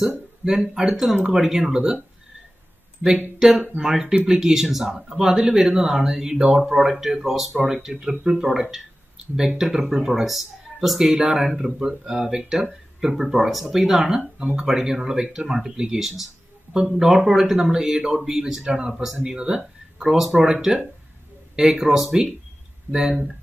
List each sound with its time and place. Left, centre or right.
0.0 s a sound: centre
0.7 s speech: centre
3.7 s speech: centre
19.3 s speech: centre
20.0 s speech: centre